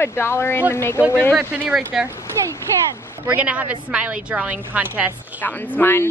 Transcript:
A dollar in to make a wish. Look, there's my penny right there. Yeah, you can. We're going to have a smiley drawing contest. That one's mine.